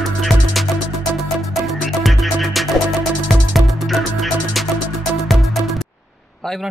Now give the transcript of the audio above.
Hi.